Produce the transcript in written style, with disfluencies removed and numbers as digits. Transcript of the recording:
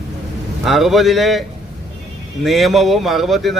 60-ലെ നിയമവും 64